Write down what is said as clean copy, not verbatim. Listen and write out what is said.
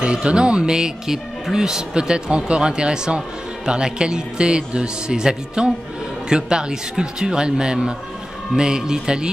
Étonnant, mais qui est plus peut-être encore intéressant par la qualité de ses habitants que par les sculptures elles-mêmes. Mais l'Italie.